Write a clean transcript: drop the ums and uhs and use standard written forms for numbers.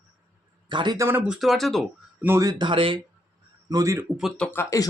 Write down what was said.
ঘাটিতে মানে বুঝতে পারছো তো, নদীর ধারে, নদীর উপত্যকা, এই।